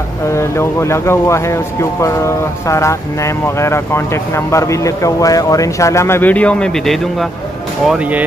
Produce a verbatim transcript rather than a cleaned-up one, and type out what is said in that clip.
लोगो लगा हुआ है, उसके ऊपर सारा नेम वगैरह कॉन्टैक्ट नंबर भी लिखा हुआ है और इंशाल्लाह मैं वीडियो में भी दे दूँगा। और ये।